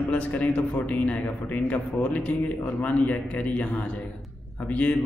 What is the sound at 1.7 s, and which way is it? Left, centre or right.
A man's voice, left.